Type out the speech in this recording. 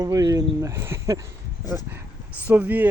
Він совєт.